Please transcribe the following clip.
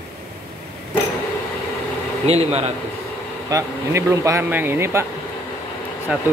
Ini 500. Pak, ini belum paham yang ini, Pak. 1,